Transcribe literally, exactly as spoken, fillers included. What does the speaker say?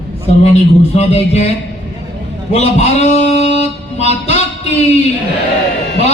सर्वांनी घोषणा द्यायच्या आहेत. बोला, भारत माता की.